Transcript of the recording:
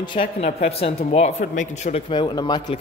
Check in our prep centre in Waterford, making sure they come out in immaculate.